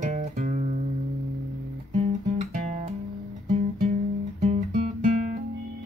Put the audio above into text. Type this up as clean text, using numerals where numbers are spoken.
(no speech)